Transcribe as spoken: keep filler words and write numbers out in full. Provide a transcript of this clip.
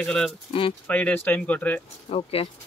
Colour. ಹ್ಮ್. Five days time ಕೊಟ್ರೆ. Okay.